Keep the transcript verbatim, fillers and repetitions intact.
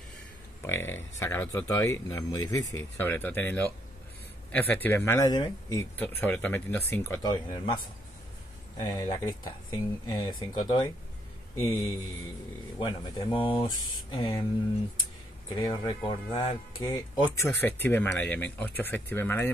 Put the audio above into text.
Pues sacar otro toy no es muy difícil, sobre todo teniendo Effective Management y sobre todo metiendo cinco toys en el mazo. Eh, la crista, cinco toys. Y bueno, metemos, eh, creo recordar que ocho Effective Management, ocho Effective Management.